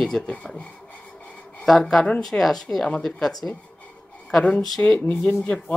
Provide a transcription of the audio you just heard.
যেতে পারে। তার কারণ সে আসে আমাদের কাছে, কারণ সে নিজে নিজে পথ।